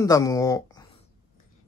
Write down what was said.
ンダムを。